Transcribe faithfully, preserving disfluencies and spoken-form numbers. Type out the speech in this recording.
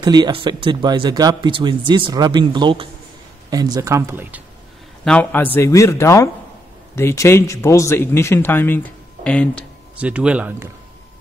Affected by the gap between this rubbing block and the cam plate. Now, as they wear down, they change both the ignition timing and the dwell angle.